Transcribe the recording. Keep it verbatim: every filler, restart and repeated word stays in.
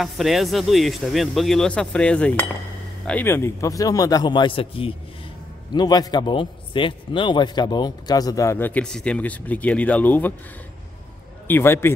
A fresa do eixo, tá vendo? Banguelou essa fresa aí. Aí, meu amigo, pra você mandar arrumar isso aqui, não vai ficar bom, certo? Não vai ficar bom, por causa da, daquele sistema que eu expliquei ali da luva. E vai perder.